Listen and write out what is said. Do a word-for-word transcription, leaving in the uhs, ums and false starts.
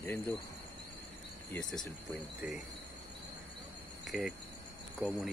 Yendo, y este es el puente que comunica.